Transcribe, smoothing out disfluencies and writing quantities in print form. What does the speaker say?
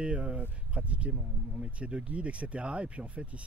Pratiquer mon métier de guide, etc. Et puis en fait, ici,